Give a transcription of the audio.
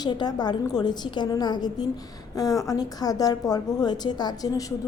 সেটা বারণ করেছি, কেননা আগের দিন অনেক খাওয়া দাওয়ার পর্ব হয়েছে, তার জন্য শুধু।